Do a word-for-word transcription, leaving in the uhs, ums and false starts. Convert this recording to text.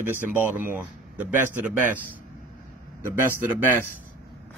In Baltimore. The best of the best. The best of the best.